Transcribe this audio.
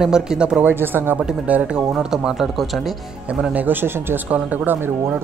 Number కింద provide చేస్తాం కాబట్టి మీరు డైరెక్ట్గా ఓనర్తో మాట్లాడుకోవచ్చండి. ఏమైనా నెగోషియేషన్ చేసుకోవాలంటే కూడా మీరు ఓనర్.